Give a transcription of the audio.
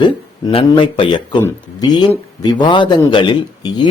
நன்மை பயக்கும். வீண் விவாதங்களில்.